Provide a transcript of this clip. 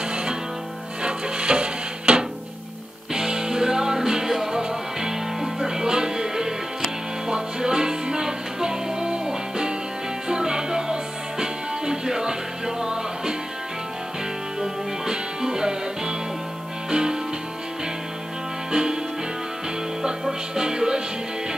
Která ruka utrhla ji, patřila snad tomu, co radost udělat chtěla tomu druhému. Tak proč tady leží?